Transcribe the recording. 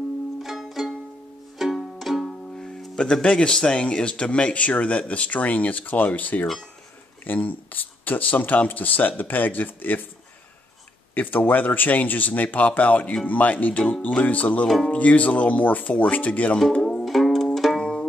But the biggest thing is to make sure that the string is close here, and sometimes to set the pegs. If the weather changes and they pop out, you might need to use a little more force to get them.